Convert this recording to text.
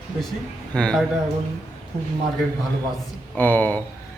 বেশি। হ্যাঁ। গাড়িটা এখন খুব মার্কেট ভালো পাচ্ছে। ও।